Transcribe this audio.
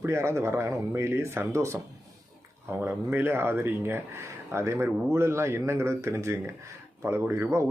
இப்படி யாராவது வர்றாங்கன்னா உண்மையிலேயே சந்தோஷம். அவங்கள உண்மையிலே ஆதரிங்க. அதே மாதிரி ஊழல்னால் என்னங்கிறத தெரிஞ்சுங்க. பல கோடி ரூபாய்.